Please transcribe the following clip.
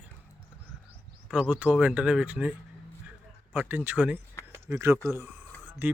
ప్రభుత్వం వెంటనే వీటిని పట్టించుకొని.